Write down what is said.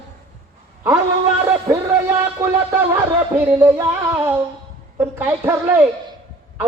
अहो वार फिरलं या कुलात, वार फिरलं या, पण काय ठरलंय?